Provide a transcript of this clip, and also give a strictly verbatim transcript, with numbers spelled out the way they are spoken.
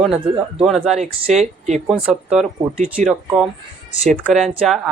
दोन हजार दोन हजार एकशे एकोणसत्तर कोटीची रक्कम शेतकऱ्यांच्या.